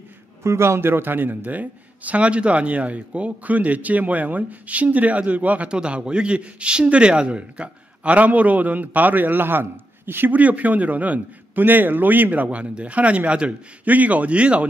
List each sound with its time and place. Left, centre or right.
0.4 s a man's voice: right
10.3 s a man's voice: right